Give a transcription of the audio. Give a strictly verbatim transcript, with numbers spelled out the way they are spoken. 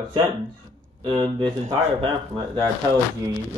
Sentence in this entire pamphlet that tells you.